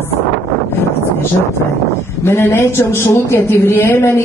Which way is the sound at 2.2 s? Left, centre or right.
Left.